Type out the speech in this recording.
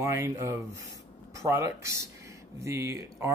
Line of products. The